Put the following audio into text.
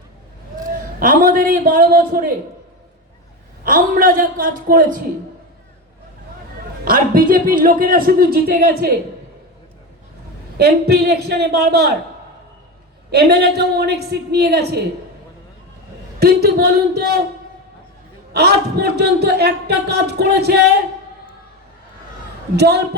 আমাদের এই 12 বছরে আমরা যা কাজ করেছি, আর বিজেপির লোকেরা শুধু জিতে গেছে এমপি ইলেকশনে বারবার, এমএলএতেও অনেক সিট নিয়ে গেছে, কিন্তু বলুন তো আজ পর্যন্ত একটা কাজ করেছে? জল।